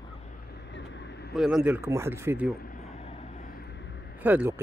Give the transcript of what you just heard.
بغينا ندير لكم واحد الفيديو في هاد الوقت.